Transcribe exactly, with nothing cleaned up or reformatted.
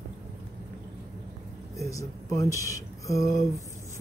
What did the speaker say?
There's a bunch of